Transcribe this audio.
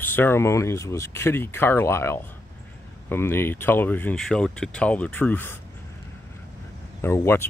Ceremonies was Kitty Carlisle from the television show To Tell the Truth, or What's